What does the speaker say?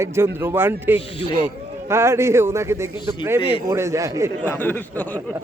একজন রোমান্টিক যুবক, আরে ওনাকে দেখলে তো প্রেমে পড়ে যায়।